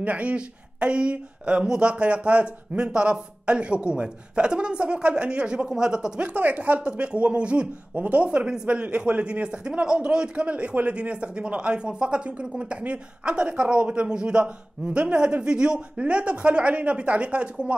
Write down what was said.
نعيش أي مضايقات من طرف الحكومات. فأتمنى من صميم القلب أن يعجبكم هذا التطبيق. طبيعة الحال التطبيق هو موجود ومتوفر بالنسبة للإخوة الذين يستخدمون الأندرويد كما الإخوة الذين يستخدمون الآيفون، فقط يمكنكم التحميل عن طريق الروابط الموجودة من ضمن هذا الفيديو. لا تبخلوا علينا بتعليقاتكم.